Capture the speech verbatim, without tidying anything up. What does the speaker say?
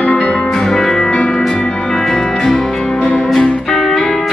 (no speech)